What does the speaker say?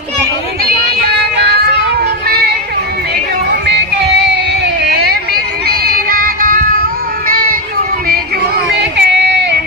बिंदी लगाऊं मैं झूम झूम के, बिंदी लगाऊं मैं झूम झूम के।